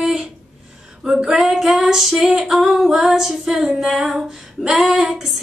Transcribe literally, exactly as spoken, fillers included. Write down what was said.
Regret got shit on what you feeling now. Mad 'cause